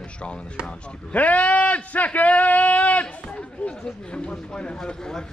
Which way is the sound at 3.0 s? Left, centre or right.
Left.